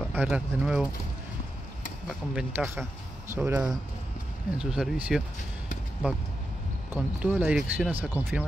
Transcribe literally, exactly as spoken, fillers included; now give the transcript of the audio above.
A errar de nuevo. Va con ventaja sobrada en su servicio. Va con toda la dirección hacia confirmar.